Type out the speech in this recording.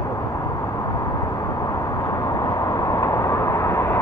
(no speech)